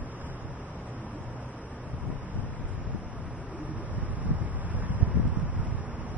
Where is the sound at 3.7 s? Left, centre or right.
Right.